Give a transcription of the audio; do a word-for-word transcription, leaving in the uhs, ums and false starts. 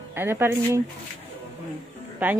Ano pa rin yun? Paa.